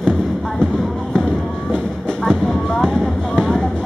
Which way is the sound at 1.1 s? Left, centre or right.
Centre.